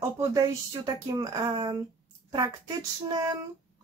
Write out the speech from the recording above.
O podejściu takim praktycznym,